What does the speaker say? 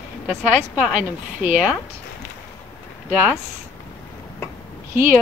Das heißt, bei einem Pferd, das hier